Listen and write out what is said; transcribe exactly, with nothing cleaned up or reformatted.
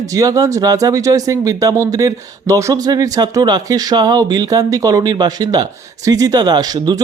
জিয়াগঞ্জ রাজা বিজয় সিং বিদ্যা মন্দিরের দশম শ্রেণীর ছাত্র রাকেশ সাহা ও বিলকান্দি কলোনির বাসিন্দা সৃজিতা দাস দুজন।